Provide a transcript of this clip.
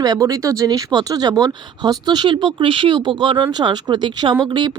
ব্যবহৃত জিনিসপত্র যেমন হস্তশিল্প, কৃষি উপকরণ, সাংস্কৃতিক সামগ্রী।